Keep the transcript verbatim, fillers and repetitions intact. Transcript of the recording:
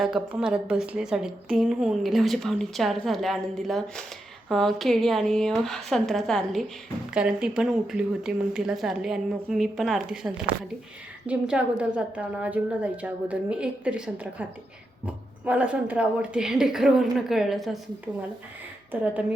गप्पा मारत बसले. साडेतीन होऊन गेले, म्हणजे पावणे चार झाले. आनंदीला केळी आणि संत्रा चारली, कारण ती पण उठली होती, मग तिला चारली आणि मग मी पण अर्धी संत्रा खाली. जिमच्या अगोदर जाताना, जिमला जायच्या अगोदर मी एक तरी संत्रा खाते. मला संत्रा आवडते, डेकरवरनं कळलंच असेल तुम्हाला. तर आता मी.